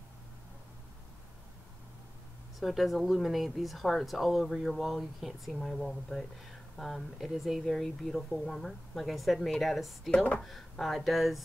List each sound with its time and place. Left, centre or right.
2.6 s speech: centre
10.1 s speech: left
10.4 s speech: centre